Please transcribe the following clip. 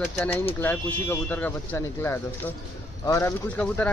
बच्चा नहीं निकला है, कुछ ही कबूतर का बच्चा निकला है दोस्तों। और अभी कुछ कबूतर।